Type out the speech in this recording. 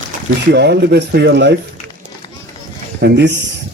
Wish you all the best for your life. And this